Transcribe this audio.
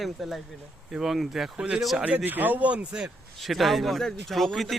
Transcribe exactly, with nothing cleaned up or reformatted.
এবং দেখো যে চারিদিকে ঝাউবন স্যার, সেটাই, মানে প্রকৃতির।